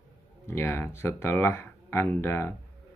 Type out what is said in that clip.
Ya, setelah Anda